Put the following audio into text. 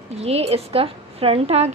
ये इसका फ्रंट आ।